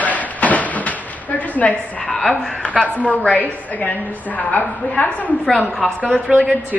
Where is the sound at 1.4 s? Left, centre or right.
Left.